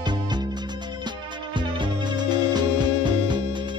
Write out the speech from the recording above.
(no speech)